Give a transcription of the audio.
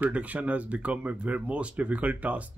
Prediction has become a very most difficult task.